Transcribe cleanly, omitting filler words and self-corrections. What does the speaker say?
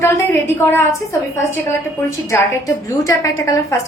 টোটালটাই রেডি করা আছে। সো আমি ফার্স্ট যে কালারটা পরেছি, ডার্ক একটা ব্লু টাইপ একটা কালার ফার্স্ট।